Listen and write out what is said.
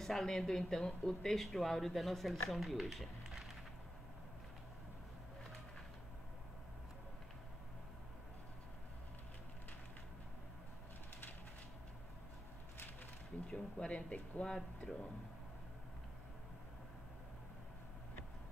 Começar lendo então o texto áureo da nossa lição de hoje. 21, 44.